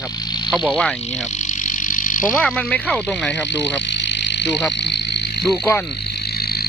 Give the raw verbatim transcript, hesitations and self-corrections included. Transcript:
ครับ เขาบอกว่าอย่างนี้ครับ ผมว่ามันไม่เข้าตรงไหนครับ ดูครับ ดูครับ ดูก้อน